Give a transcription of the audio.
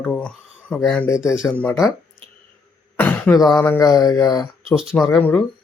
ఒక హ్యాండ్ అయితే వేసాను అనమాట. నిదానంగా ఇక చూస్తున్నారుగా మీరు.